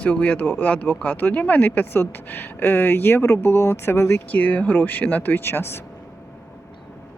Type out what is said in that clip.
Цього адвокату. Для мене 500 євро було це великі гроші на той час.